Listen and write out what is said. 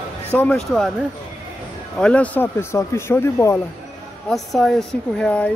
Só o vestuário, né? Olha só, pessoal, que show de bola. A saia R$5.